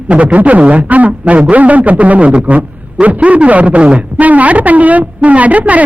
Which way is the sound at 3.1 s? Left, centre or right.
Right.